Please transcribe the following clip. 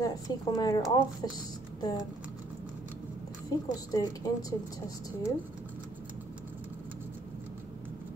That fecal matter off the fecal stick into the test tube.